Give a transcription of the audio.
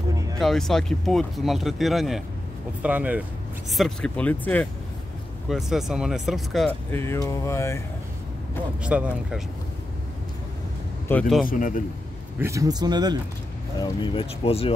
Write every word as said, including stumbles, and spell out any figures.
Kao i svaki put, maltretiranje od strane srpske policije, koja je sve samo ne srpska i ovaj, šta da vam kažem. To je to. Vidimo se u nedelju. Vidimo se u nedelju. Evo, mi već pozivamo.